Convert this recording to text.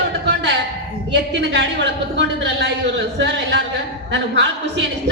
ಉಟ್ಕೊಂಡ ಎತ್ತಿನ ಗಾಡಿ ಒಳಗ್ ಕುತ್ಕೊಂಡಿದ್ರಲ್ಲ ಇವ್ರು ಸರ್ ಎಲ್ಲಾರ್ಗ, ನನಗೆ ಬಹಳ ಖುಷಿ ಅನಿಸ್ತು.